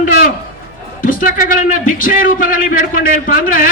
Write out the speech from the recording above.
ಪುಸ್ತಕಗಳನ್ನ ಭಿಕ್ಷೆ ರೂಪದಲ್ಲಿ ಬೇಡ್ಕೊಂಡೇನಪ್ಪ ಅಂದ್ರೆ.